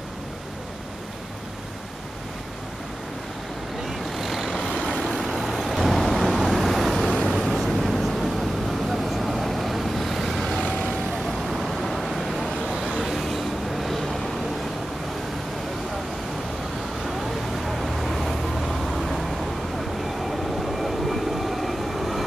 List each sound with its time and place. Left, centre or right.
4.1 s vehicle: centre
10.7 s vehicle: left
11.1 s vehicle: centre
17.6 s vehicle: centre
20.2 s vehicle: centre